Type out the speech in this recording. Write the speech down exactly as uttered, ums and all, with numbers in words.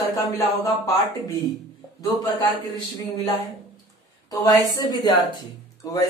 का मिला होगा पार्ट बी, दो प्रकार के रिसीविंग मिला है। तो वैसे विद्यार्थी वैसे।